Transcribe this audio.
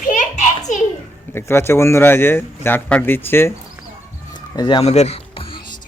দেখতে পাচ্ছ বন্ধুরা, এই যে ঝাঁটফাট দিচ্ছে, এই যে আমাদের।